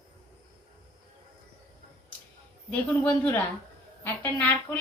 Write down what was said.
দেখুন বন্ধুরা, একটা নারকোল।